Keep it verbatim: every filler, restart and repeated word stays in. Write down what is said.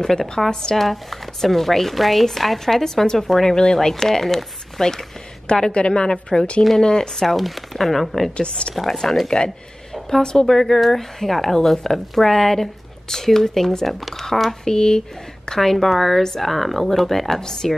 For the pasta, some right rice. I've tried this once before and I really liked it, and it's like got a good amount of protein in it, so I don't know, I just thought it sounded good. Possible Burger, I got a loaf of bread, two things of coffee, Kind bars, um, a little bit of cereal.